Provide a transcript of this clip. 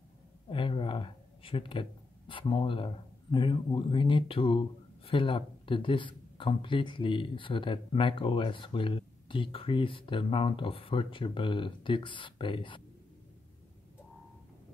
area should get smaller. We need to fill up the disk completely so that macOS will decrease the amount of virtual disk space.